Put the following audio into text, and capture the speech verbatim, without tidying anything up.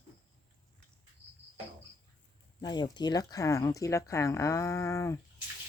ไล่ออกทีละข้างทีละข้างอ้าว